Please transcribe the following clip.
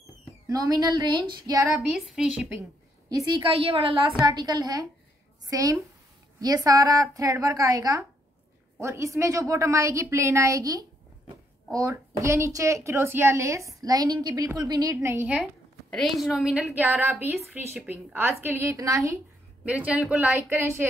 Nominal range 1120, free shipping. इसी का ये वाला लास्ट आर्टिकल है, सेम ये सारा थ्रेड वर्क आएगा और इसमें जो बॉटम आएगी प्लेन आएगी और ये नीचे crochet less, lining की बिल्कुल भी नीड नहीं है। Range nominal 1120, free shipping. आज के लिए इतना ही। मेरे चैनल को लाइक करें, शेयर।